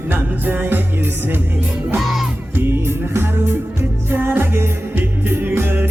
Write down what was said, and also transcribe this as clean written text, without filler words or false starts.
남자의 인생 긴 하루 끝자락에 비틀거리.